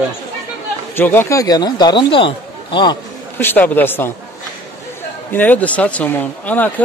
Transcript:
Ҷогака гана даранда? А, пушта будастан. Ина ё 200 сомон. Ана.